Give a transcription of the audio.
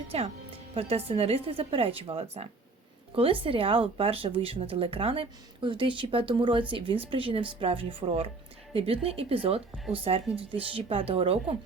Життя, проте сценаристи заперечували це. Коли серіал вперше вийшов на телеекрани у 2005 році, він спричинив справжній фурор. Дебютний епізод у серпні 2005 року.